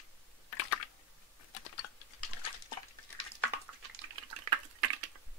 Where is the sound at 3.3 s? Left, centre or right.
Right.